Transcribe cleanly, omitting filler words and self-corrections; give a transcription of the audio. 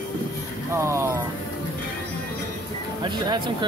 Oh. I just had some.